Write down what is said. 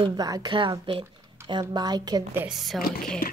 I love it and like this, okay.